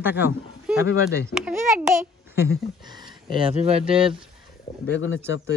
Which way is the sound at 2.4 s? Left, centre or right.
Centre.